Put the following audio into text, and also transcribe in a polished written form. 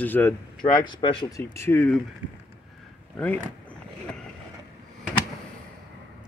This is a Drag Specialty tube, right?